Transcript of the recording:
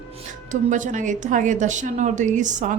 ತುಂಬ ಚೆನ್ನಾಗಿತ್ತು. ಹಾಗೆ ದರ್ಶನ್ ಅವ್ರದ್ದು ಈ ಸಾಂಗ್.